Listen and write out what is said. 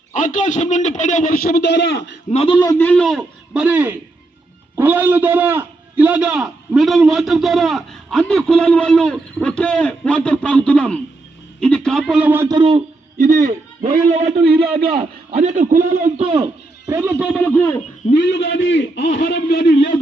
ఆకాశం నుండి పడే వర్షం ద్వారా, నదుల్లో నీళ్లు, మరి కుళాయిల ద్వారా, ఇలాగా మినరల్ వాటర్ ద్వారా అన్ని కులాల వాళ్ళు ఒకే వాటర్ తాగుతున్నాం. ఇది కాపళ్ళ వాటరు, ఇది బోయళ్ళ వాటర్, ఇలాగా అనేక కులాలతో పేర్లతో మనకు నీళ్లు కానీ ఆహారం కానీ లేదు.